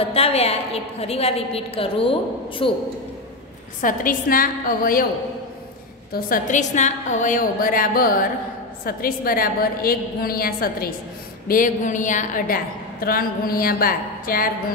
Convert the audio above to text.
બતાવ્યા એ ફરીવાર રિપીટ કરું છું. 36ના અવયવો, તો 36ના અવયવો બરાબર 36 બરાબર 1 ગુણ્યા 36, 2 ગુણ્યા 18, 3 ગુણ્યા 12, 4.